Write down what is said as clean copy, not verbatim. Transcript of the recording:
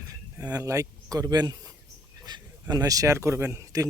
Like করবেন আর নয় share করবেন। তিন।